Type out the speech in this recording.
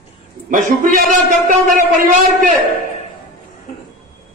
मैं शुक्रिया अदा करता हूं मेरे परिवार के।